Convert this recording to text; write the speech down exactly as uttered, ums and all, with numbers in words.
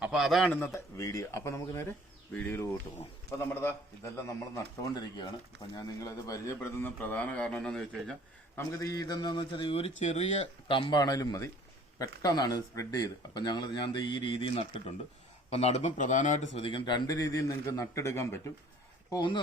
അപ്പോൾ അതാണ് ഇന്നത്തെ വീഡിയോ. അപ്പോൾ നമുക്ക് നേരെ വീഡിയോയിലോട്ട് പോകാം. അപ്പോൾ നമ്മുടെ ഇതെല്ലാം നമ്മൾ നട്ടുകൊണ്ടിരിക്കുകയാണ്. അപ്പം ഞാൻ നിങ്ങളത് പരിചയപ്പെടുത്തുന്ന പ്രധാന കാരണം എന്താണെന്ന് വെച്ച് കഴിഞ്ഞാൽ, നമുക്കിത് ഈ ഇതെന്താണെന്ന് വെച്ചാൽ ഈ ഒരു ചെറിയ കമ്പാണേലും മതി, പെട്ടെന്നാണ് സ്പ്രെഡ് ചെയ്ത്. അപ്പം ഞങ്ങൾ ഞാൻ ദേ ഈ രീതിയിൽ നട്ടിട്ടുണ്ട്. അപ്പം നടുമ്പം പ്രധാനമായിട്ട് ശ്രദ്ധിക്കണം, രണ്ട് രീതിയിൽ നിങ്ങൾക്ക് നട്ടെടുക്കാൻ പറ്റും. അപ്പോൾ ഒന്ന്.